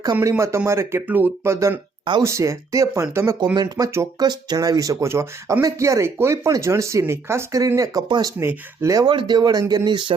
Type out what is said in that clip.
સરખામણીમાં તમારે કેટલું ઉત્પાદન આવશે તે પણ તમે કોમેન્ટમાં ચોક્કસ જણાવી શકો છો. અમે ક્યારેય કોઈ પણ જણસીની, ખાસ કરીને કપાસની લેવડ દેવડ અંગેની